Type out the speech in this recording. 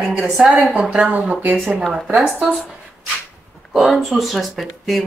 Al ingresar encontramos lo que es el lavatrastos con sus respectivos.